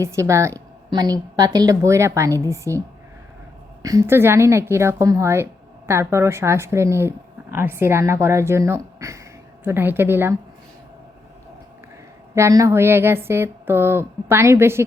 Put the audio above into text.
দিছি বা মানে পাতিলটা বইরা পানি দিছি। তো জানি না কীরকম হয়, তারপরও সাহস করে নিয়ে আসছি রান্না করার জন্য। তো ঢাইকে দিলাম, রান্না হয়ে গেছে। তো পানির বেশি।